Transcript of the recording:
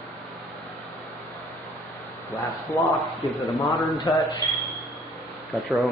Glass block gives it a modern touch. Got your own